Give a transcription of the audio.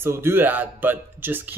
So do that, but just keep